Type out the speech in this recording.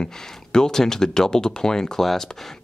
Built into the double deployant clasp.